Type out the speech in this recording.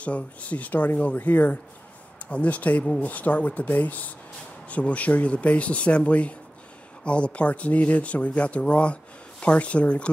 So see, starting over here on this table, we'll start with the base. So we'll show you the base assembly, all the parts needed. So we've got the raw parts that are included.